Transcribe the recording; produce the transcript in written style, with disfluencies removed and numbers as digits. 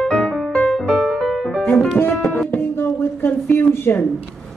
And we can't play bingo with confusion.